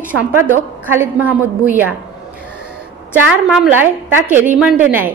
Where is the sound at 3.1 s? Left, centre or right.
Centre.